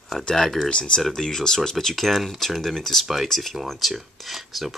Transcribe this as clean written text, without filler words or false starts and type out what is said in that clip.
daggers instead of the usual swords, but you can turn them into spikes if you want to. It's no